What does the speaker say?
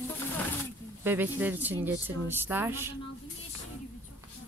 Bebekler için getirmişler.